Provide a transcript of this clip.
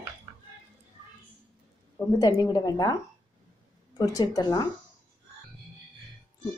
ரொம்ப தண்ணி விட வேண்டாம், பொரிச்சு எடுத்துடலாம்.